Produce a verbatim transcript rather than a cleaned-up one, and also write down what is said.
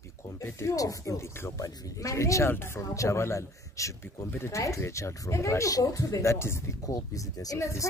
Be competitive in the global village. A child from Tshabalala should be competitive to a child from Russia. That is the core business of this.